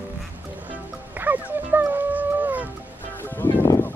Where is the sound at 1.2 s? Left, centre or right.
Right.